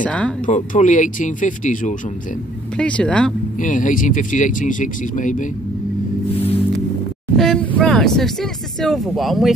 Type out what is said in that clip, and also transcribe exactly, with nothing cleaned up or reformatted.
That? Probably eighteen fifties or something. Pleased with that. Yeah, eighteen fifties, eighteen sixties maybe. Um, right, so since the silver one, we've